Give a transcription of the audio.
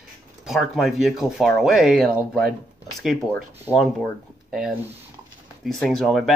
Park my vehicle far away and I'll ride a skateboard, longboard, and these things are on my back.